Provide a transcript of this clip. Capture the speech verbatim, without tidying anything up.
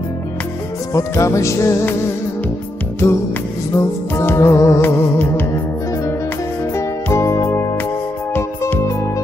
Spotkamy się tu znów za rok.